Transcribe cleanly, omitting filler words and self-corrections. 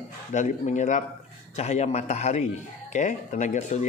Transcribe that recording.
Dari menyerap cahaya matahari. Okey, tenaga suria.